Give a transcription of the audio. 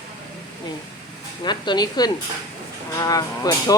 นี่ งัดตัวนี้ขึ้น เปิดโช้